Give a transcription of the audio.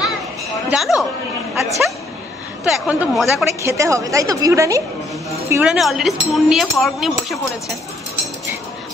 জানো? আচ্ছা, তো এখন তো মজা করে খেতে হবে, তাই তো? পিহুরানি অলরেডি স্পুন নিয়ে ফর্ক নিয়ে বসে পড়েছে।